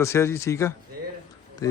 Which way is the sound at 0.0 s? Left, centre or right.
Centre.